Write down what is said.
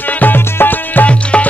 (no speech)